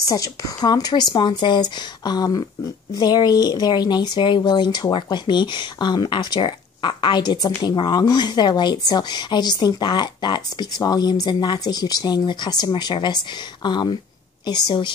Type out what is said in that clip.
Such prompt responses, very, very nice, very willing to work with me after I did something wrong with their light. So I just think that that speaks volumes, and that's a huge thing. The customer service is so